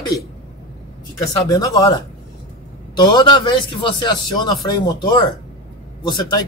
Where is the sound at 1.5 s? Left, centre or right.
Centre.